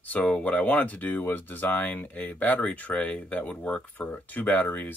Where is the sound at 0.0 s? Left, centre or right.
Left.